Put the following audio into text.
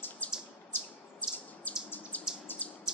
(no speech)